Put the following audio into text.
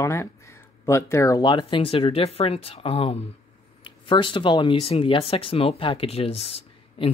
On it, but there are a lot of things that are different. First of all, I'm using the SXMO packages in